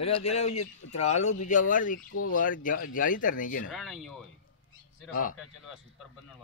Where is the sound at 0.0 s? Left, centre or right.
Centre.